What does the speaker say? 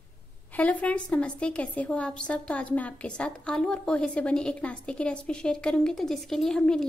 Hello friends, नमस्ते। कैसे हो आप सब। तो आज मैं आपके साथ आलू और पोहे से बने एक नाश्ते की रेसिपी शेयर करूंगी। तो जिसके लिए हमने लिए